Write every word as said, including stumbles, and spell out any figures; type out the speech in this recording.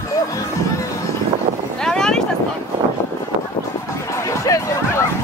Nemam ja ništa s tim.